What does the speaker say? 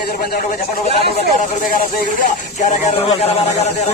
रुपये, 55 रुपये, 56 रुपये, 60 रुपये, 1100 रुपये, 1100 रुपये, 11, 11 रुपये, 11, 12, 11, 13।